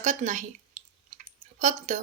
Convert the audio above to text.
नाही. फक्त.